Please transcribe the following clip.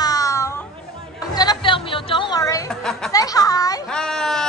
I'm gonna film you, don't worry. Say hi. Hi.